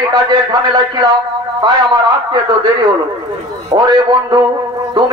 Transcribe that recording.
কাজের ঝামেলায় ছিলাম, তাই আমার আসতে তো দেরি হলো। ওরে বন্ধু, তুমি।